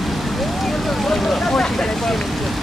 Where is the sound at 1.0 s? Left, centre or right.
Centre.